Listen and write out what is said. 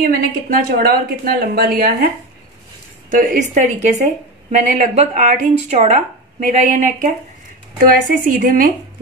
ये मैंने कितना चौड़ा और कितना लंबा लिया है। तो इस तरीके से मैंने लगभग 8 इंच चौड़ा मेरा ये नेक है। तो ऐसे सीधे में।